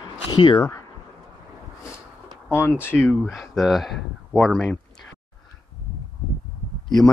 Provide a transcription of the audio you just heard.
Here, onto the water main. You might